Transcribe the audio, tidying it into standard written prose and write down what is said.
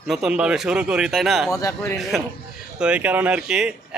নতুনভাবে শুরু করি, তাই না? মজা করে নি। তো এই কারণে আর কি।